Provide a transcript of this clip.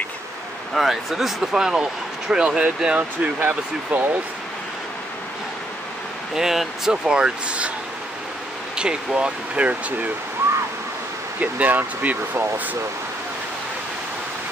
All right, so this is the final trailhead down to Havasu Falls. And so far it's a cakewalk compared to getting down to Beaver Falls, so.